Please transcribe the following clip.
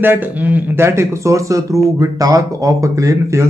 That source through we talk of clean fuels.